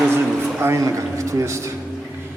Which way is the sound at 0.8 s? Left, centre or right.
Right.